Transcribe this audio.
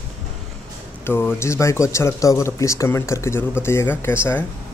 तो जिस भाई को अच्छा लगता होगा तो प्लीज़ कमेंट करके ज़रूर बताइएगा कैसा है।